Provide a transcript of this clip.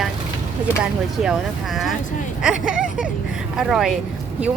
พยาบาลหัวเฉียวนะคะ ใช่ใช่ อร่อยหิว